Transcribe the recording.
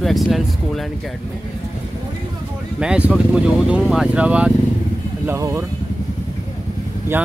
Excellence school and academy. मैं इस वक्त मौजूद हूँ मुहाजिराबाद लाहौर। यहाँ।